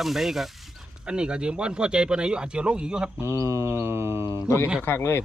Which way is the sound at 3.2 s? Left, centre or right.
Right.